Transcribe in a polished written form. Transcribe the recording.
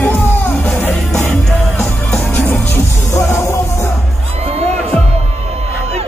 But I won't stop. Toronto.